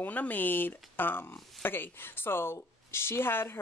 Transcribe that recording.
Made, okay, so she had her.